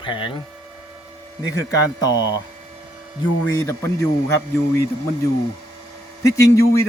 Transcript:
แผง นี่คือการต่อ UVW ครับ UVW ที่จริง UV.